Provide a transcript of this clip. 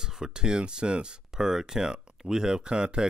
For 10 cents per account. We have contacted